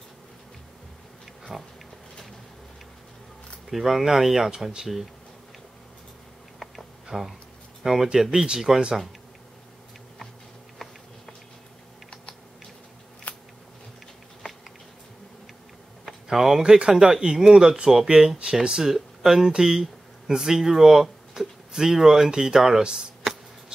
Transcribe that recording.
好，比方《纳尼亚传奇》。好，那我们点立即观赏。好，我们可以看到荧幕的左边显示 NT 0 0 NT dollars。